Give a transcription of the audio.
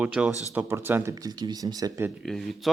Получилося 100%, тільки 85%.